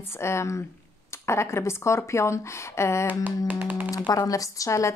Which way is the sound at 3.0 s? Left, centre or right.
Right.